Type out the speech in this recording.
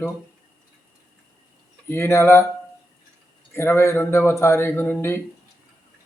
ఈ నెల 22వ తారీఖు నుండి.